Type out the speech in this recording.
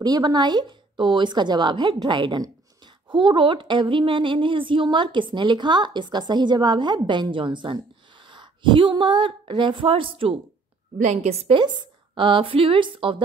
बनाई? तो इसका जवाब है Dryden. Who wrote Every Man in His Humour? किसने लिखा? इसका सही जवाब है Ben Jonson. Humour refers to blank space fluids of the